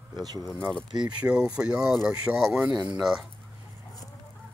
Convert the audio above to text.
This was another peep show for y'all, a little short one, and.